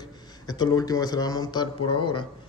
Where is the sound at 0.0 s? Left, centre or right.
Centre.